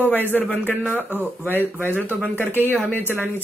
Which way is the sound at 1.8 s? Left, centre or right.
Right.